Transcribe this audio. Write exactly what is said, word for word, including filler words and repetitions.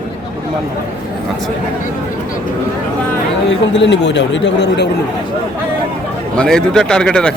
মান ভালো। আচ্ছা। এরকম দিলে নিবো, এটা এটা করে ওইটা করে নিবো। মানে এই দুটা টার্গেটে রাখ।